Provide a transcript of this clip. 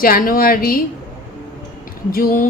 January, June.